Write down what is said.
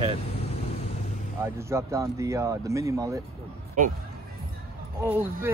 I just dropped down the mini mullet. Oh. Oh, big.